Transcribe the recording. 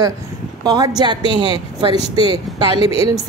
पहुंच जाते हैं। फरिश्ते तालिब इल्म।